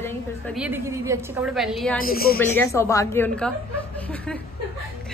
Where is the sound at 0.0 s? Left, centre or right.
Centre.